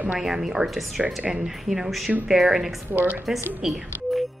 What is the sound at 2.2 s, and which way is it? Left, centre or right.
Speech, centre.